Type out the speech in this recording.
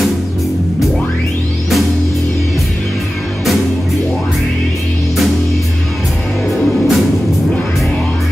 (no speech)